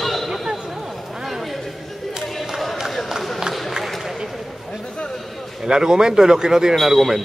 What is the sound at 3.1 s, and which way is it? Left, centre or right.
Run, centre.